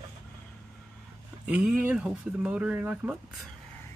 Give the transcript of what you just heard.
And hopefully the motor in like a month.